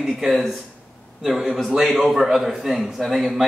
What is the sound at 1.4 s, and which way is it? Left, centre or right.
Speech, centre.